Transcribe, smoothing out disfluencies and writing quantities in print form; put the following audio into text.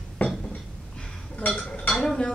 Like, I don't know.